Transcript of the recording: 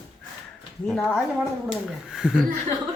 ನೀನು ಹಾಗೆ ಮಾಡಿದ್ರೆ ಬಿಡು ನನಗೆ.